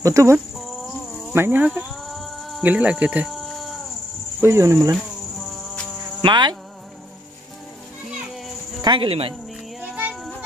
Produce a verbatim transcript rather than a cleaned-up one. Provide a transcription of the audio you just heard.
Betul bon? Mainnya apa? Geli lagi teh. Wih, ini mulan. Mai. कहाँ गेली माई?